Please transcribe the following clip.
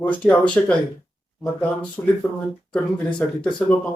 गोष्टी आवश्यक आहे मतदान सुलभ करून घेण्यासाठी, ते सर्व.